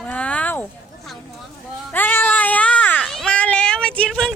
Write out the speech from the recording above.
ว้าว ได้อะไรอ่ะ มาแล้วแม่จีนเพิ่ง